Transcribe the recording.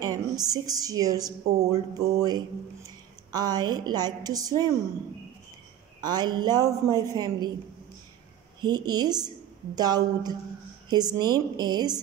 Am 6 years old boy. I like to swim. I love my family. He is Dawood. His name is.